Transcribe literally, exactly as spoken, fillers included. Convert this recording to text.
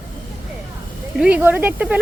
রুহি গরু দেখতে পেল।